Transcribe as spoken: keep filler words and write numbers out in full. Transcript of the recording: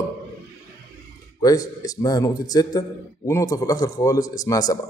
كويس، اسمها نقطة ستة، ونقطة في الآخر خالص اسمها سبعة.